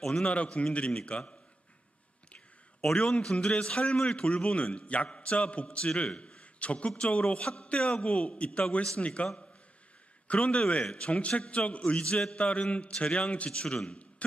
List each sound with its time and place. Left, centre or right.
0.0 s a man's voice: centre
0.3 s a man's voice: left
2.8 s a man's voice: centre